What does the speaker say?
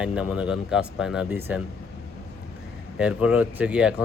না মনে করেন কাজ পায় না দিছেন। এরপরে হচ্ছে কি এখন।